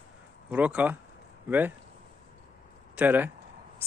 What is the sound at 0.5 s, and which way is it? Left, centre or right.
Speech, centre.